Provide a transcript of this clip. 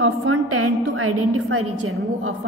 Often tend to identify region, वो often.